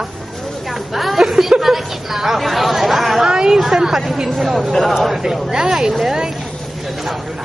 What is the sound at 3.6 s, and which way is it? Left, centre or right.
Speech, centre.